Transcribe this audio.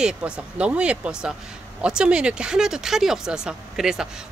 예뻐서, 너무 예뻐서, 어쩌면 이렇게 하나도 탈이 없어서. 그래서.